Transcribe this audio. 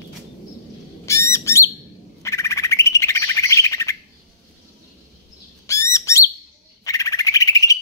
(no speech)